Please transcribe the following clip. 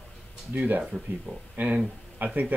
do that for people. And I think